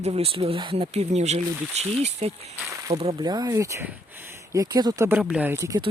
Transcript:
Дивлюсь, люди, на півдні вже люди чистять, обробляють. Яке тут обробляють, яке тут.